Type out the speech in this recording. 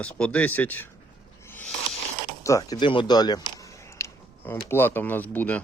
По 10. Так, ідемо далі. Плата в нас буде.